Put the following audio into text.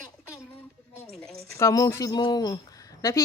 9 โมง 10 โมงนี่แหละ 9 โมง 10 โมง แล้วพี่